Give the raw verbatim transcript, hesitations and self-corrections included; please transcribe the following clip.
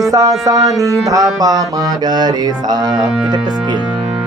সা সা নি ধা পা মা গা রে সা, এটা একটা স্কেল।